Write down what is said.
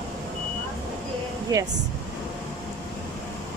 Yes.